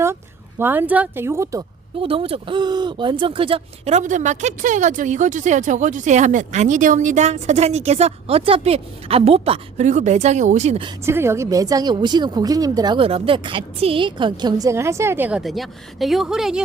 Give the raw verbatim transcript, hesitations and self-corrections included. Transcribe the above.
완전 자, 요것도 요거 너무 좋고 완전 크죠? 여러분들 막 캡처해가지고 이거 주세요 저거 주세요 하면 아니 되옵니다. 사장님께서 어차피 아 못 봐. 그리고 매장에 오시는 지금 여기 매장에 오시는 고객님들하고 여러분들 같이 경쟁을 하셔야 되거든요. 자, 요 후레뉴.